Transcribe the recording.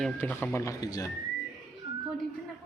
Yung pinakamalaki dyan. Ako, di pa.